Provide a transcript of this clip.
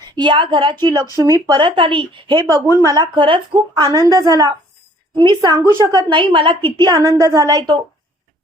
या घराची लक्ष्मी परत आली हे बघून मला खरंच खूप आनंद झाला. मी सांगू शकत नाही मला किती आनंद झालाय तो.